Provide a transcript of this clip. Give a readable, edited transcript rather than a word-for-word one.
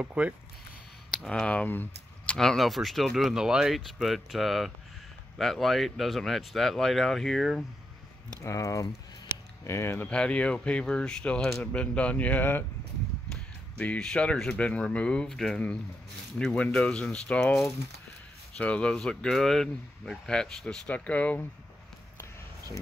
Quick. I don't know if we're still doing the lights, but that light doesn't match that light out here. And the patio pavers still hasn't been done yet. The shutters have been removed and new windows installed. So those look good. They've patched the stucco.